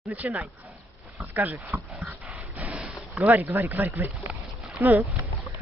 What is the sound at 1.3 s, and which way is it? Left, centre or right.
Speech, right.